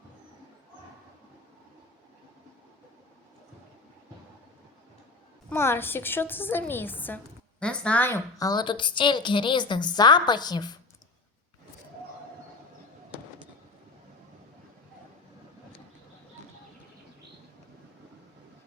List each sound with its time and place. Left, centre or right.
5.5 s a woman's voice: centre